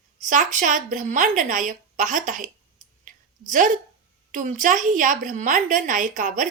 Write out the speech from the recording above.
साक्षात ब्रह्मांड नायक पाहत आहे. जर तुमचाही या ब्रह्मांड नायकावर.